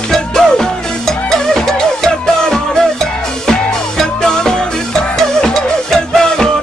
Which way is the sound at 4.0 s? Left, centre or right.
Centre.